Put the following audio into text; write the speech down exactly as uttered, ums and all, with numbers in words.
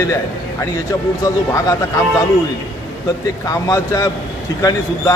आहे आणि याच्या पुढचा जो भाग आता काम चालू होईल, तर ते कामाच्या ठिकाणी सुद्धा.